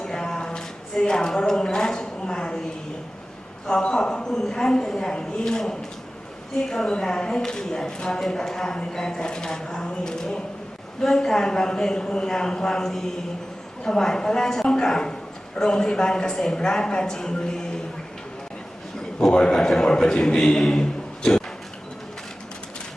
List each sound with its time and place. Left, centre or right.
0.0 s a sound: centre
3.7 s speech: centre
19.3 s speech: centre